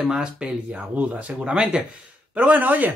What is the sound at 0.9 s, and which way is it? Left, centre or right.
Speech, right.